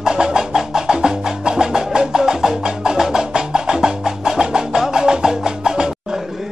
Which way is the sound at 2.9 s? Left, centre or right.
Centre.